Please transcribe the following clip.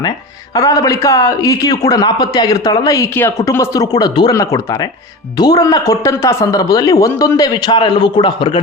ಅದಾದ ಬಳಿಕ ಈಕೆಯು ಕೂಡ ನಾಪತ್ತೆ ಆಗಿರ್ತಾಳಲ್ಲ, ಈಕೆಯ ಕುಟುಂಬಸ್ಥರು ಕೂಡ ದೂರನ್ನ ಕೊಡ್ತಾರೆ. ದೂರನ್ನ ಕೊಟ್ಟಂತ ಸಂದರ್ಭದಲ್ಲಿ ಒಂದೊಂದೇ ವಿಚಾರ ಎಲ್ಲವೂ ಕೂಡ ಹೊರಗಡೆ.